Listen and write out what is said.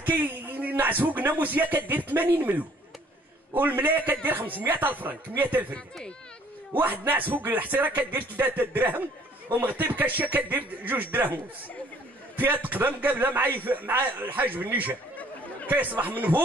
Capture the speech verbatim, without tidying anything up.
كي نعس فوق ناموسيه كدير ثمانين مليون، والملايه كدير خمسمية ألف فرنك، مية ألف ريال. واحد ناعس فوق الحصيرة كدير ثلاثة دراهم، ومغطي بكاشيه كدير جوج دراهم ونص. فيها تقبه مقابله مع مع الحاج بن نيشان، كيصبح من فوق.